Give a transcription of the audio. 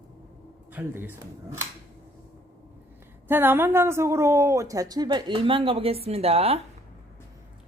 8 되겠습니다. 자, 남한강속으로 자, 출발 1만 가보겠습니다.